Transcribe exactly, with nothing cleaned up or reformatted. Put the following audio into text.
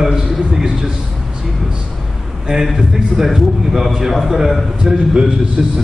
Everything is just seamless. And the things that they're talking about here, I've got an intelligent virtual assistant.